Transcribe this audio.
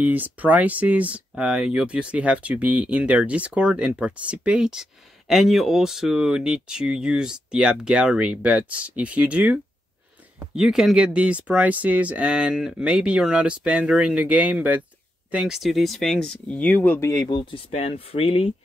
These prices, you obviously have to be in their Discord and participate, and you also need to use the AppGallery. But if you do, you can get these prices, and maybe you're not a spender in the game, but thanks to these things, you will be able to spend freely.